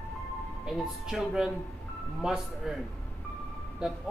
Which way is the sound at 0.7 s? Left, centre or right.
Centre.